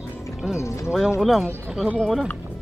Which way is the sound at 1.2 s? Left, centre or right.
Centre.